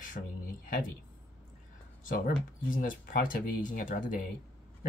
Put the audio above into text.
Extremely heavy. So we're using this productivity, using it throughout the day.